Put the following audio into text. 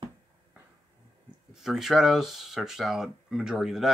3 Stratos, searches out majority of the deck.